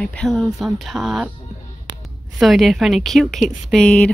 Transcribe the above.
My pillows on top. So I did find a cute Kate Spade.